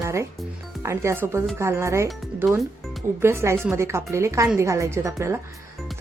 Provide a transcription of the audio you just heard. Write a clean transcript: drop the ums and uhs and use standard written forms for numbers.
आहे आणि त्यासोबतच घालणार आहे 2 उभ्या स्लाइसमध्ये कापलेले कांदे घालायचे आहेत आपल्याला.